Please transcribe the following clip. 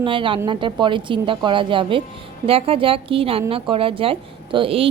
নয়, রান্নাটার পরে চিন্তা করা যাবে। দেখা যাক কী রান্না করা যায়। তো এই।